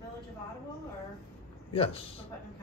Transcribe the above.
Village of Ottawa or Yes. for Putnam County?